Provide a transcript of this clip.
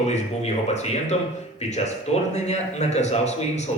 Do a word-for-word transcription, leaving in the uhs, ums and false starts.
Колись був його пацієнтом, під час вторгнення наказав своїм солдатам.